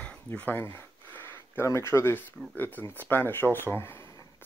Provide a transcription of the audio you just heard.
You find, gotta make sure it's in Spanish also.